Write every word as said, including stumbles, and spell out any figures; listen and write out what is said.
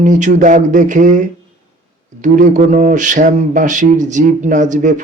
নিচু দাগ দেখে দূরে কোনো শ্যাম বাঁশির জীব নাচবে।